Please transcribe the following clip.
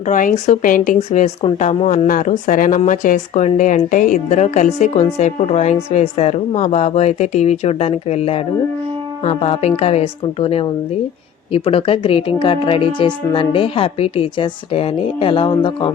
Drawings, paintings వేసుకుంటాము అన్నారు. సరేనమ్మా చేసుకోండి అంటే ఇద్దరు కలిసి కొంతసేపు డ్రాయింగ్స్ వేశారు. మా బాబు అయితే టీవీ చూడడానికి వెళ్ళాడు. మా పాప ఇంకా వేసుకుంటూనే ఉంది. ఇప్పుడు ఒక greeting card ready చేసిందండి, happy teachers day అని. ఎలా ఉందో.